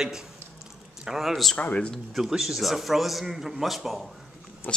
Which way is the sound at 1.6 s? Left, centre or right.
Left.